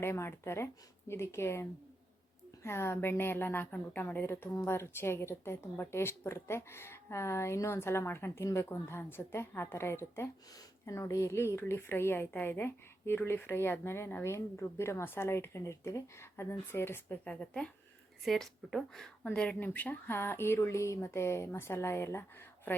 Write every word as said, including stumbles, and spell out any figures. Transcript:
ಮಾಡ್ತಾರೆ. ಇದಕ್ಕೆ ಬೆಣ್ಣೆ ಎಲ್ಲ ಹಾಕೊಂಡು ಊಟ ಮಾಡಿದರೆ ತುಂಬ ರುಚಿಯಾಗಿರುತ್ತೆ, ತುಂಬ ಟೇಸ್ಟ್ ಬರುತ್ತೆ. ಇನ್ನೂ ಒಂದು ಸಲ ಮಾಡ್ಕೊಂಡು ತಿನ್ನಬೇಕು ಅಂತ ಅನಿಸುತ್ತೆ, ಆ ಥರ ಇರುತ್ತೆ. ನೋಡಿ, ಇಲ್ಲಿ ಈರುಳ್ಳಿ ಫ್ರೈ ಆಯ್ತಾ ಇದೆ. ಈರುಳ್ಳಿ ಫ್ರೈ ಆದಮೇಲೆ ನಾವೇನು ರುಬ್ಬಿರೋ ಮಸಾಲ ಇಟ್ಕೊಂಡಿರ್ತೀವಿ ಅದನ್ನು ಸೇರಿಸ್ಬೇಕಾಗತ್ತೆ. ಸೇರಿಸ್ಬಿಟ್ಟು ಒಂದೆರಡು ನಿಮಿಷ ಈರುಳ್ಳಿ ಮತ್ತು ಮಸಾಲ ಎಲ್ಲ ಫ್ರೈ.